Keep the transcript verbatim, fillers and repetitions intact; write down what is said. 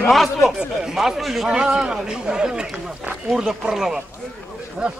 Масло, масло лютици. Урда прлава.